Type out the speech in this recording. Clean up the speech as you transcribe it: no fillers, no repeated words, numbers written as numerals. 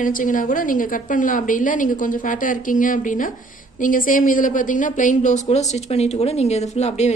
நினச்சிங்கன்னா கூட நீங்கள் கட் பண்ணலாம். அப்படி இல்லை நீங்கள் கொஞ்சம் ஃபேட்டாக இருக்கீங்க அப்படின்னா நீங்கள் சேம் இதில் பார்த்தீங்கன்னா ப்ளைன் ப்ளவுஸ் கூட ஸ்டிச் பண்ணிட்டு கூட நீங்கள் இதை ஃபுல்லாக அப்படியே.